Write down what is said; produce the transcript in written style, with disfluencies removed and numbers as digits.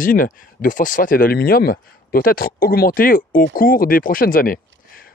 De phosphate et d'aluminium doit être augmentée au cours des prochaines années.